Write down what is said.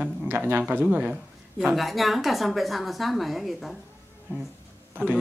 Nggak nyangka juga ya. Ya nggak nyangka sampai sana-sana ya kita. Tadi.